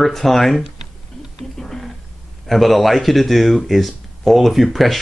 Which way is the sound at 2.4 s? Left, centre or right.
Centre.